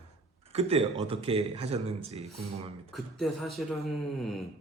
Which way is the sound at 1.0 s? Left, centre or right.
Centre.